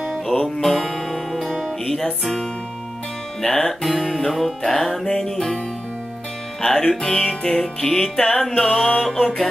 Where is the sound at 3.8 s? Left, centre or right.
Centre.